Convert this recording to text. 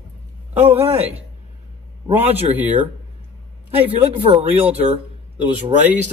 Oh, hey, Roger here. Hey, if you're looking for a realtor that was raised